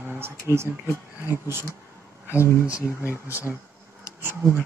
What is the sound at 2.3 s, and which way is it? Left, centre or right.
Speech, left.